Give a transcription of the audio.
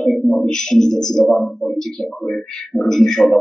Miał być tym zdecydowanym politykiem, który różnił się od